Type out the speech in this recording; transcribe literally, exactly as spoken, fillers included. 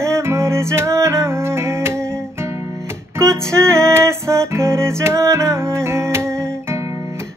मर जाना है, कुछ ऐसा कर जाना है।